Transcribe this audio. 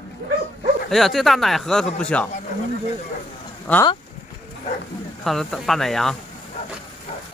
哎呀，这大奶盒可不小。啊！看了大奶羊。